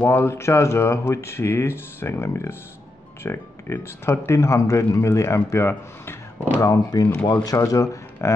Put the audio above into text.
Wall charger, which is, let me just check, it's 1300 milliampere round pin wall charger.